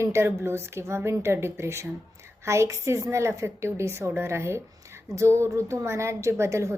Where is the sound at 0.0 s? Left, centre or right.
Right.